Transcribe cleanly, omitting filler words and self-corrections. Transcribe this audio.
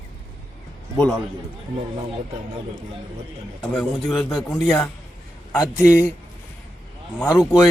બોલો, હાલો જીવરાજભાઈ. તમારું નામ વર્તાવ આગળ. હવે હું જીવરાજભાઈ કુંડિયા. આજથી મારું કોઈ